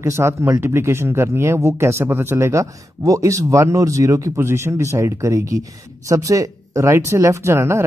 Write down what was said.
के साथ मल्टीप्लिकेशन करनी है, वो कैसे पता चलेगा? वो इस 1 और 0 की पोजीशन डिसाइड करेगी। सबसे राइट से लेफ्ट जाना ना।